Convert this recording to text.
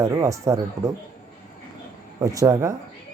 వస్తారు ఇప్పుడు. వచ్చాక.